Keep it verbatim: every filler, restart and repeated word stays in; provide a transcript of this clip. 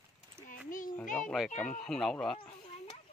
Gốc này cắm không nổi rồi.